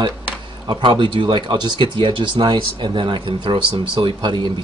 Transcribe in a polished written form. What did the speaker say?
I'll probably do like, I'll just get the edges nice, and then I can throw some Silly Putty in